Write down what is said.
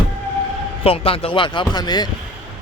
ส่งต่างจังหวัดครับคันนี้